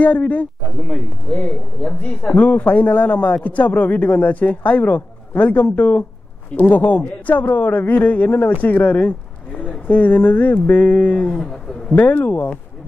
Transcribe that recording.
யார் வீடு? ப்ளூ. ஃபைனலாக நம்ம கிச்சா ப்ரோ வீட்டுக்கு வந்தாச்சு. Hi bro, welcome to உங்க ஹோம். கிச்சா ப்ரோவோட வீடு என்னென்ன வச்சுக்கிறாரு? இது என்னது? பேலுவா?